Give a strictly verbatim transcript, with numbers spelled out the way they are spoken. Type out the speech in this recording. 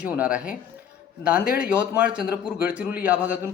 होणार आहे. नांदेड, यवतमाळ, चंद्रपूर, गडचिरोली या भागातून.